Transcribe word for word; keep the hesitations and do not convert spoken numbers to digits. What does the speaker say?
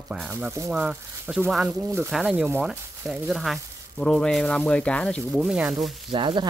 Quả và cũng nói chung là ăn cũng được khá là nhiều món đấy. Cái này cũng rất là hay. Một hộp này là mười cá, nó chỉ có bốn mươi ngàn thôi, giá rất hay.